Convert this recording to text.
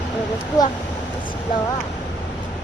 รถพ่วง 10 ล้ออะ